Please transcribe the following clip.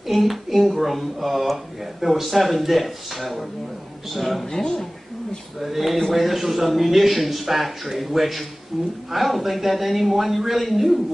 Ingram, there were 7 deaths. So, but anyway, this was a munitions factory, which I don't think that anyone really knew.